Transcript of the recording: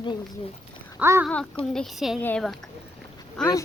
Benziyor. Ay hakkımdaki şeylere bak. Ay.